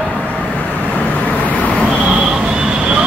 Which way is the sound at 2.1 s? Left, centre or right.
Centre.